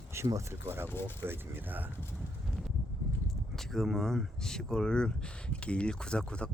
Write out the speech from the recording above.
심었을 거라고 보여집니다. 지금은 시골 길 구석구석.